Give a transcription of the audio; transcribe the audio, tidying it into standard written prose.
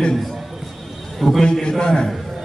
तो कोई कहता है।